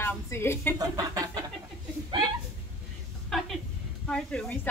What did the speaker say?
ามสี่ ค่อยถือวิสา